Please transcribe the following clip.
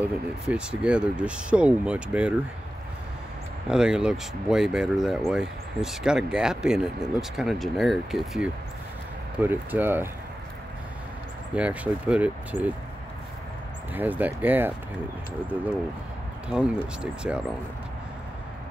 Of it, and it fits together just so much better. I think it looks way better that way. It's got a gap in it, and it looks kind of generic if you put it, you actually put it, it has that gap, or the little tongue that sticks out on it.